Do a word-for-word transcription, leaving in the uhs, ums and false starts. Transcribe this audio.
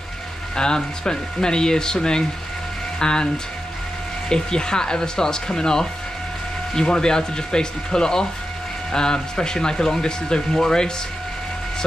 Um, spent many years swimming, and if your hat ever starts coming off, you wanna be able to just basically pull it off, um, especially in like a long distance open water race.